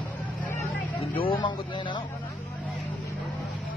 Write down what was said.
Gindumang gud ngay-an, ano?